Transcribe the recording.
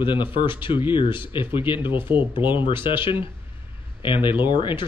Within the first 2 years, if we get into a full-blown recession and they lower interest